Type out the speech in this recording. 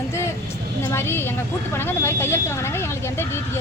வந்து இந்த மாதிரி எங்களை கூப்பிட்டு போனாங்க. இந்த மாதிரி கையெழுத்து வாங்கினாங்க. எங்களுக்கு எந்த.